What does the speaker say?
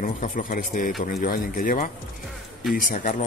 Tenemos que aflojar este tornillo Allen que lleva y sacarlo.